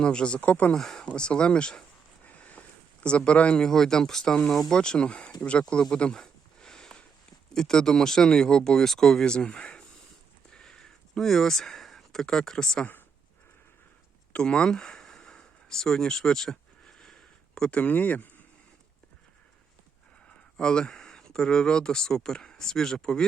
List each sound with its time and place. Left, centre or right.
0.0 s speech: centre
0.8 s speech: centre
1.1 s speech: centre
5.8 s a sound: centre
7.5 s speech: centre
10.5 s a sound: centre
14.3 s a sound: centre
17.7 s speech: left
20.6 s speech: centre